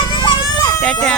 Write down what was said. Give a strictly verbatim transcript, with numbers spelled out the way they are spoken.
Tata.